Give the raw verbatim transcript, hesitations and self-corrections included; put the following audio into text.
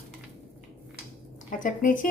આ ચટણી છે.